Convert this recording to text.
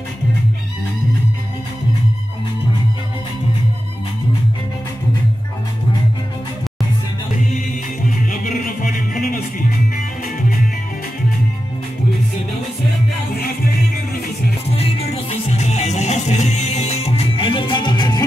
(no speech)